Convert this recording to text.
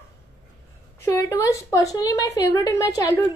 So it was personally my favorite in my childhood.